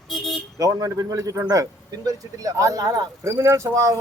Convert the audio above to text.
Government പിൻവലിച്ചിട്ടുണ്ട്. പിൻവലിച്ചിട്ടില്ല. അല്ല, criminal സ്വഭാവം.